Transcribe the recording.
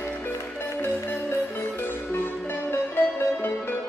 (no speech)